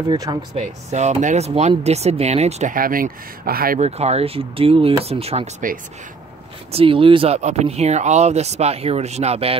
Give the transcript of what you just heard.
Your trunk space. So that is one disadvantage to having a hybrid car, is you do lose some trunk space. So you lose up in here, all of this spot here, which is not bad.